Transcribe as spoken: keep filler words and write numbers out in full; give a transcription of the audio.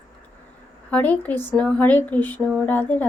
Hare Krishna Hare Krishna, Radhe Radhe.